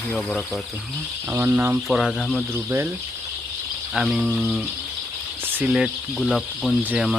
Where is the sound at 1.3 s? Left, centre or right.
Right.